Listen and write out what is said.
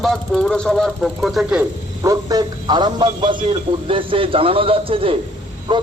আরামবাগ পৌরসভার পক্ষ থেকে প্রত্যেক আরামবাগবাসীর উদ্দেশ্যে জানানো যাচ্ছে যে।